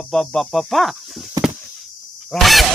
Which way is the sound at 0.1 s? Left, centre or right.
Centre.